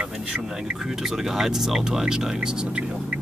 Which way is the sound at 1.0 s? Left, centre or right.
Centre.